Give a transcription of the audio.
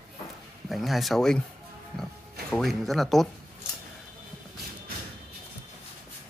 Bánh 26 inch. Đó, cấu hình rất là tốt.